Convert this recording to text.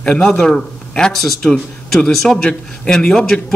another access to this object, and the object